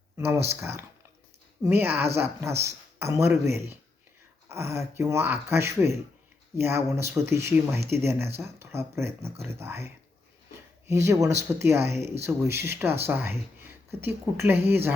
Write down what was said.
नमस्कार, मी आज आपणास अमरवेल किंवा आकाशवेल या वनस्पतीची माहिती देण्याचा थोडा प्रयत्न करीत आहे. ही जी वनस्पती आहे, हिचं वैशिष्ट्य असं आहे की ती कुठल्याही.